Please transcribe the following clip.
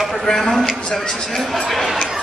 Grandma? Is that what you said?